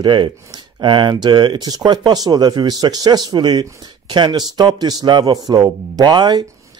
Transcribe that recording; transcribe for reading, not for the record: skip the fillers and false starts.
Today. And it is quite possible that we will successfully can stop this lava flow by